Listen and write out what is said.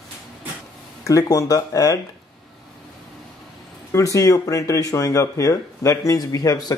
Click on the add. You will see your printer is showing up here. That means we have